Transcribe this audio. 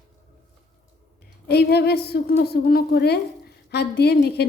এইভাবে শুকনো শুকনো করে হাত দিয়ে মেখে।